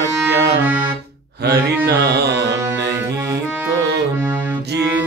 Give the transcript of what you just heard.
क्या, हरि नाम नहीं तो जीना।